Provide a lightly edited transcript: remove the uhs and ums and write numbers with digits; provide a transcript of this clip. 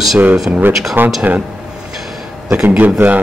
And rich content that can give them